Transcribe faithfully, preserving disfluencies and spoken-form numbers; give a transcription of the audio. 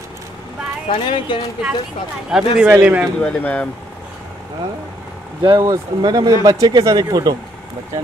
Sania ma'am, can picture? Happy Diwali ma'am. Diwali ma'am. जय वो madam, मुझे बच्चे के साथ एक फोटो। बच्चा।